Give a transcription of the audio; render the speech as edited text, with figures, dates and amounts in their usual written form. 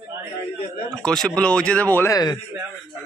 कुछ बलोच च ते बोल।